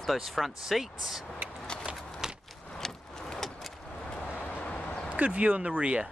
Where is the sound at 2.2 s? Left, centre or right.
Centre.